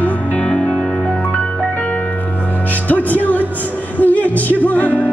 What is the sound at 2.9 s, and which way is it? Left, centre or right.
Music, left.